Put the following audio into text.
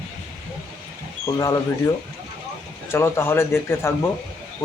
খুব ভালো ভিডিও। চলো তাহলে দেখতে থাকবো।